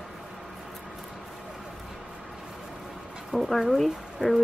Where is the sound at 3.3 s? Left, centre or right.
Centre.